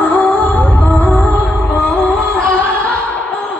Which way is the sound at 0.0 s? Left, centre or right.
Left.